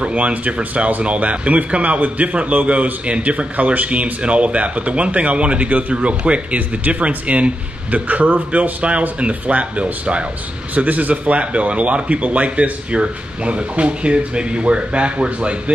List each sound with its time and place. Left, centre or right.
0.0 s speech: right